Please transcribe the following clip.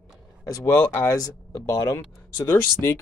as well as the bottom. So their sneaker.